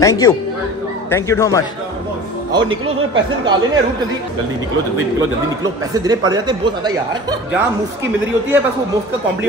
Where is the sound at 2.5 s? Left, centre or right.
Centre.